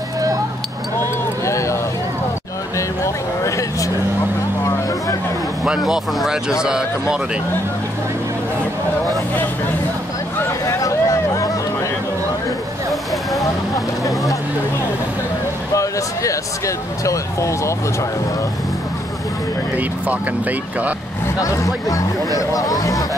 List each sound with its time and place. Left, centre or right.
1.4 s a sound: left
3.0 s a sound: left
4.6 s vehicle: left
5.9 s speech: centre
10.6 s a sound: left
13.4 s vehicle: left
15.7 s speech: left
19.8 s speech: centre
21.4 s speech: left